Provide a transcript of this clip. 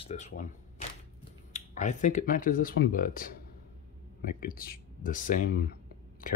This one. I think it matches this one, but like it's the same.